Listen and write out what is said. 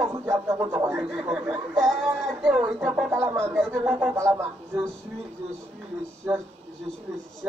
Fuji a bɛna ko nɔgɔya. Ɛɛ den o, i tɛ ko kalama, nka i bɛ bɔ ko kalama. Je suis le chef.